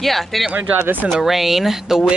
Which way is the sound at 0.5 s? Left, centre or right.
Right.